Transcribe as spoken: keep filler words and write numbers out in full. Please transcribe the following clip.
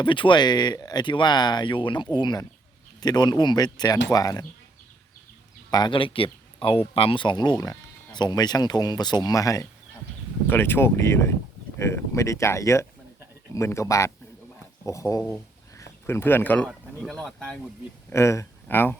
ไปช่วยไอ้ที่ว่าอยู่น้ำอูมนั่น ที่โดนอุ้มไปแสนกว่านั่น ป๋าก็เลยเก็บเอาปั๊มสองลูกนะส่งไปช่างธงผสมมาให้ ก็เลยโชคดีเลย เออ ไม่ได้จ่ายเยอะ หมื่นกว่าบาท โอ้โห เพื่อนๆก็ อันนี้ก็รอดตายหวุดหวิด เออ เอา